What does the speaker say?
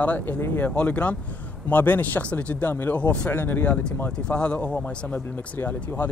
اللي هي هولوجرام وما بين الشخص اللي قدامي اللي هو فعلا ال reality مالتي. فهذا هو ما يسمى بال mixed reality، وهذا.